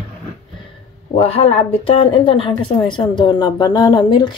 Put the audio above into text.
Waa hal cabitaan. Intan waxaan ka sameysan doonaa banana milk.